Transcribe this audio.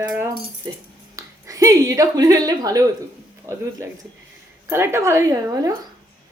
আরামসে। এটা খুলে ফেললে ভালো হতো, অদ্ভুত লাগছে। কালারটা ভালোই হবে বলো।